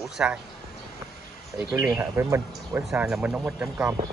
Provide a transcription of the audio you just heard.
Size thì cứ liên hệ với Minh, website là minhongvit.com.